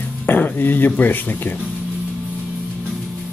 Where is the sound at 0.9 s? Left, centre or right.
Left.